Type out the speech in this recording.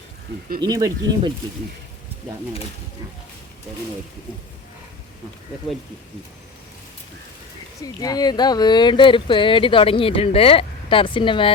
ഇനിയും വലിക്ക്, ഇനിയും വലിക്ക്. ഇതാ അങ്ങനെ വലിക്ക്. ഇതങ്ങനെ വലിക്ക്. ഇതൊക്കെ വലിക്ക്. ഷിജു ഇതാ വീണ്ടും ഒരു പേടി തുടങ്ങിയിട്ടുണ്ട് ടെറസിന്റെ മേലെ.